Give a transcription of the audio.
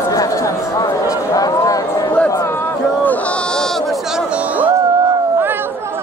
Let's go.